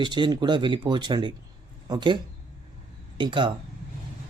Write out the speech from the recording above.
Registration కూడా వెళ్ళిపోవచ్చండి. Okay, ఇంకా.